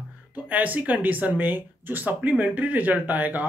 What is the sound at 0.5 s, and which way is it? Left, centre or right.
Speech, right.